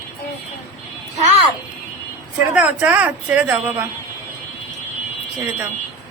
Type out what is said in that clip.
ছেড়ে দাও চা, ছেড়ে দাও বাবা, ছেড়ে দাও।